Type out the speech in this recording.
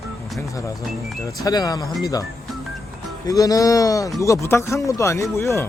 행사라서 제가 촬영하면 합니다. 이거는 누가 부탁한 것도 아니고요.